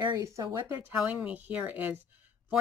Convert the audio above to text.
Aries, so what they're telling me here is